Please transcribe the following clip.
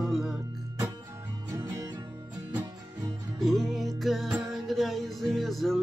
И когда извязан.